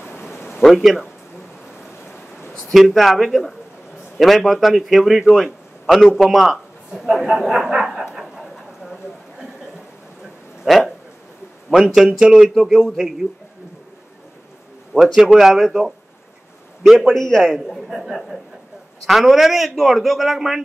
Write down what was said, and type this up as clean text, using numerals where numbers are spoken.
હોય કે ના? સ્થિરતા આવે કે ના? એમાં પોતાની ફેવરિટ હોય અનુપમા. હે, મન ચંચલ હોય તો કેવું થઈ ગયું? વચ્ચે કોઈ આવે તો બે પડી જાય. છાનો રે ને એક દો અડધો કલાક માંડ.